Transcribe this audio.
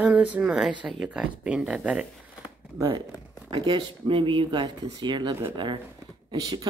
I'm losing my eyesight, you guys, being diabetic. But I guess maybe you guys can see her a little bit better. And she